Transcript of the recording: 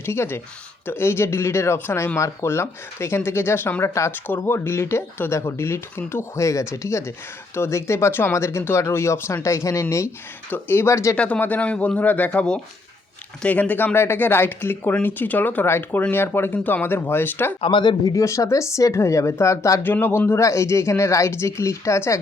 ঠিক আছে? তো এই যে ডিলিটের অপশান আমি মার্ক করলাম, তো এখান থেকে জাস্ট আমরা টাচ করব ডিলিটে। তো দেখো, ডিলিট কিন্তু হয়ে গেছে, ঠিক আছে? তো দেখতেই পাচ্ছ, আমাদের কিন্তু আর ওই অপশানটা এখানে নেই। তো এইবার যেটা তোমাদের আমি বন্ধুরা দেখাবো, তো এখান থেকে আমরা এটাকে রাইট ক্লিক করে নিচ্ছি। চলো, তো রাইট করে নেওয়ার পরে কিন্তু আমাদের ভয়েসটা আমাদের ভিডিওর সাথে সেট হয়ে যাবে। তার জন্য বন্ধুরা, এই যে এখানে রাইট যে ক্লিকটা আছে।